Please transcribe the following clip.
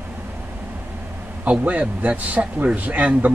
A web that settlers and the